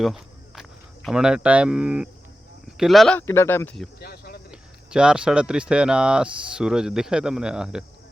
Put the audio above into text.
હમણાં ટાઈમ કેટલા ટાઈમ થઈ ગયો? 4:37 થઈ અને આ સૂરજ દેખાય તમને? આ.